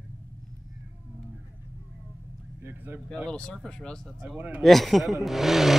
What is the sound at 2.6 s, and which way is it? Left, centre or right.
Vehicle, right.